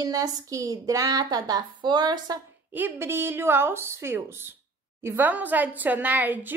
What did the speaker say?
Que hidrata, dá força e brilho aos fios. E vamos adicionar de